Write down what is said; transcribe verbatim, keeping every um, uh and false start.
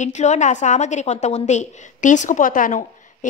ఇంట్లో నా సామగ్రి కొంత ఉంది, తీసుకుపోతాను.